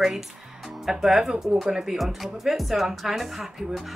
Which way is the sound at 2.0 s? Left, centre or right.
Centre.